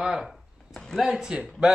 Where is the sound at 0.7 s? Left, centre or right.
Centre.